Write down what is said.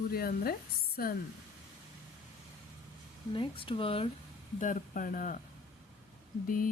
ಸೂರ್ಯ ಅಂದರೆ ಸನ್. Next word ದರ್ಪಣ.